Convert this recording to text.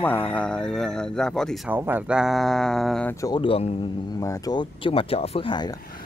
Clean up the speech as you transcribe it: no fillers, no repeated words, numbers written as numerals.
Mà ra Võ Thị Sáu và ra chỗ đường mà chỗ trước mặt chợ Phước Hải đó.